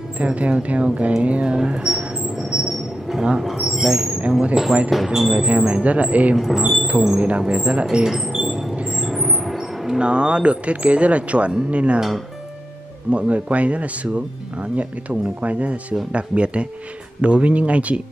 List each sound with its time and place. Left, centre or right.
0.2 s speech: right
2.3 s a sound: centre
3.3 s speech: centre
5.6 s speech: right
6.3 s speech: centre
7.2 s speech: right
7.8 s speech: centre
8.1 s a sound: centre
8.7 s train: right
9.4 s a sound: centre
9.9 s speech: right
13.1 s speech: right